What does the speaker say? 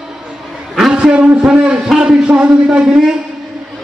আজকের অনুষ্ঠানের সার্বিক সহযোগিতায় যিনি।